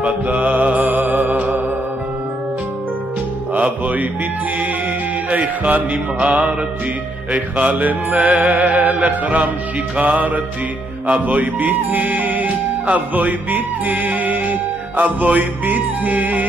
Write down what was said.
בדה. אבוי ביתי, איכה נמהרתי, איכה למלך רם שיקרתי, אבוי ביתי, אבוי ביתי, אבוי ביתי.